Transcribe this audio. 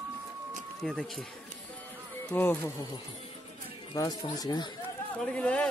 ये देखिए, ओ हो, बस पहुंच गए।